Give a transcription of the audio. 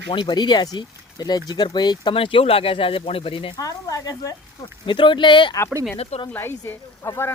પાણી ભરી રહ્યા છીએ. એટલે જીગરભાઈ, તમને કેવું લાગે છે આજે પાણી ભરીને? સારું લાગે છે. મિત્રો, એટલે આપણી મહેનત તો રંગ લાવી છે. હવારના.